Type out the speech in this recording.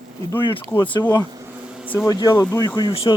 І дуючку оцево діло дуйкою все.